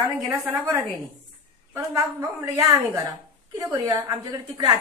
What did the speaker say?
घेनासतना परत येयली. परत बाबा म्हणलें या आमी घरा, कितें करुया, आमचे कडेन तितले.